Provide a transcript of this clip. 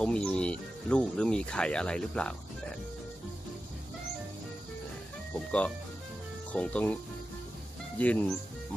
มีลูกหรือมีไข่อะไรหรือเปล่านะ ผมก็ คงต้อง ยื่น